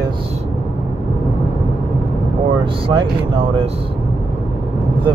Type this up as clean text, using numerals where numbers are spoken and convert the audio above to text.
Or slightly notice the